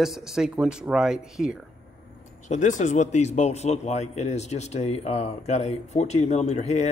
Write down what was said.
This sequence right here. So this is what these bolts look like. It is just a got a 14 millimeter head.